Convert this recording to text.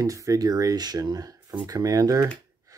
Configuration from Commander.